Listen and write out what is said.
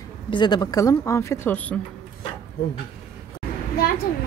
Bize de bakalım. Afiyet olsun. Zaten.